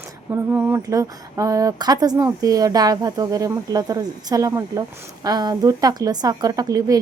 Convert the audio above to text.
म्हणून मग म्हटलं खातच नव्हती डाळ भात वगैरे. म्हटलं तर चला म्हटलं, दूध टाकलं, साखर टाकली.